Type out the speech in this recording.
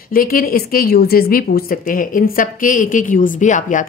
लेकिन इसके यूजेस भी पूछ सकते हैं। इन सब के एक एक यूज भी आप याद।